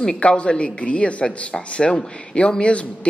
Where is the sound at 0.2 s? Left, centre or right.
Left.